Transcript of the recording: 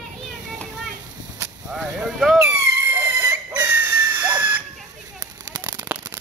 All right, here we go.